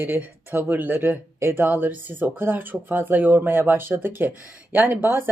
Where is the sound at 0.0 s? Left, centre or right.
Right.